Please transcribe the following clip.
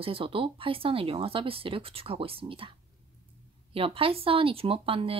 곳에서도 파이썬을 이용한 서비스를 구축하고 있습니다. 이런 파이썬이 주목받는